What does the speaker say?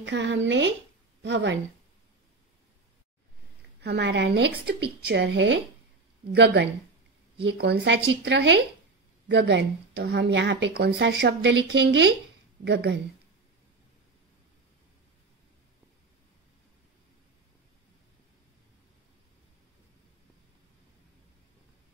लिखा हमने भवन। हमारा नेक्स्ट पिक्चर है गगन। ये कौन सा चित्र है? गगन। तो हम यहाँ पे कौन सा शब्द लिखेंगे? गगन।